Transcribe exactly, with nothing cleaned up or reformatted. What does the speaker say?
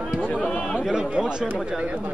ये लोग बहुत शोर मचा रहे थे।